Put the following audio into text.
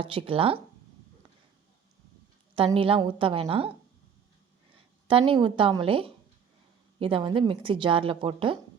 அரைச்சிக்கலாம். தண்ணிலாம் ஊற்ற வேணாம். தண்ணி ஊற்றாமலே இதை வந்து மிக்சி ஜாரில் போட்டு.